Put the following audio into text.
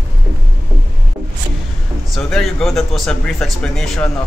So there you go, that was a brief explanation of